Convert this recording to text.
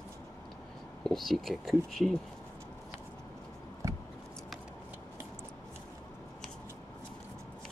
You see Kikuchi.